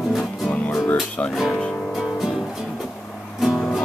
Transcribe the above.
One more verse on yours.